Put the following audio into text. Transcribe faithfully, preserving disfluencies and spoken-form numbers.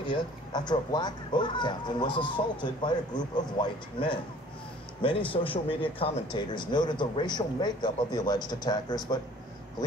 After a black boat captain was assaulted by a group of white men. Many social media commentators noted the racial makeup of the alleged attackers, but